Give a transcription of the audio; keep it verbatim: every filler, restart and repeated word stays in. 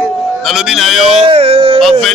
Nalobi na yo.